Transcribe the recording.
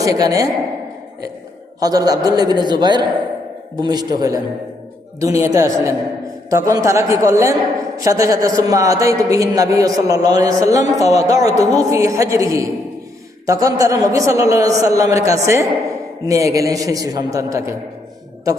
সেখানে হযরত আব্দুল্লাহ বিন জুবাইর ভূমিষ্ঠ হইলেন, দুনিয়াতে আসলেন। তখন তারা কি করলেন? সাথে সাথে সুম্মা আতাইতু বিহিন নবী সাল্লাল্লাহু আলাইহি সাল্লাম ফাওয়াদাতুহু ফি হাজরিহি, তখন তারা নবী সাল্লাল্লাহু আলাইহি সাল্লামের কাছে নিয়ে গেলেন সেই সন্তানটাকে। তখন।